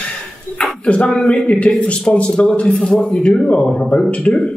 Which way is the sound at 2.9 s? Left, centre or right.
Centre.